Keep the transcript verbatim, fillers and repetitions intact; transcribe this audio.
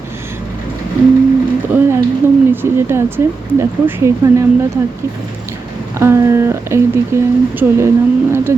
ওর একদম নিচে যেটা আছে দেখো, সেইখানে আমরা থাকি। আর এইদিকে চলে এলাম একটা।